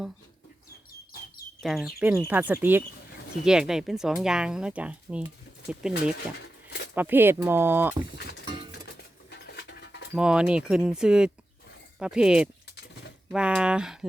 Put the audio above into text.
จะเป็นพลาสติกสิแยกได้เป็นสองอย่างเนาะจ้ะนี่เฮ็ดเป็นเหล็กจ้ะ ประเภทหม้อ หม้อนี่ขึ้นชื่อ ประเภท ว่า